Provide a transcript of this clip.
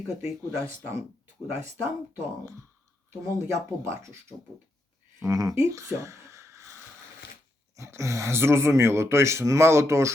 І кудись там, то, мов, я побачу, що буде. Угу. І все. Зрозуміло. Тобто, мало того, що